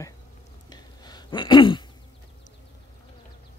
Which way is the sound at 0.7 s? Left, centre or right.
Centre.